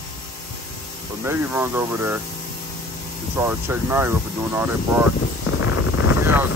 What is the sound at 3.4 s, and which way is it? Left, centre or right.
Speech, centre.